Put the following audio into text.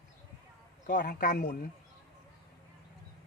ก็ทำการหมุน